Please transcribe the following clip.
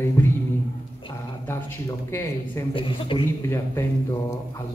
I primi a darci l'ok, sempre disponibile, attento.